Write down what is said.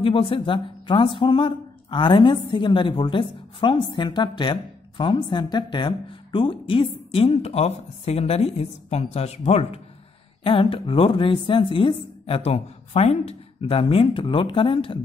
কি বলছে? The transformer RMS secondary voltage from center tap to each end of secondary is 50 volt and load resistance is এত। Find the mean load current.